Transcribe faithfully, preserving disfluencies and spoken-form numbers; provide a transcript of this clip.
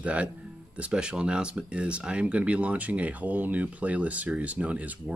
That the special announcement is I am gonna be launching a whole new playlist series known as